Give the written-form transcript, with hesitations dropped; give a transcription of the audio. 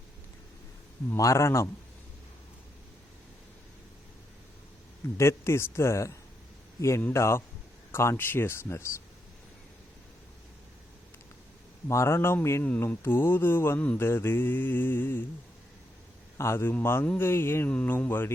மரணம். Death is the end of consciousness. மரணம் என்னும் தூது வந்தது, அது மங்கை என்னும் வடி.